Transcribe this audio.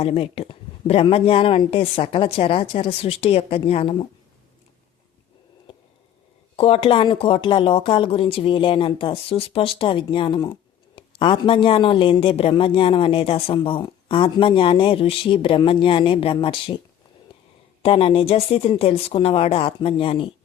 మెట్టు. బ్రహ్మజ్ఞానం అంటే సకల చరాచర సృష్టి యొక్క జ్ఞానము. కోట్లాను కోట్ల లోకాల గురించి వీలైనంత సుస్పష్ట విజ్ఞానము. ఆత్మజ్ఞానం లేనిదే బ్రహ్మజ్ఞానం అనేది అసంభవం. ఆత్మజ్ఞానే ఋషి, బ్రహ్మజ్ఞానే బ్రహ్మర్షి. తన నిజస్థితిని తెలుసుకున్నవాడు ఆత్మజ్ఞాని.